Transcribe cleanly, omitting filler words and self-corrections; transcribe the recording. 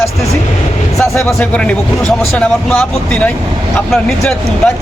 আসতেছি, যাচাই বাছাই করে নিব, কোনো সমস্যা নেই, আমার কোনো আপত্তি নাই। আপনার নিজ দায়িত্ব।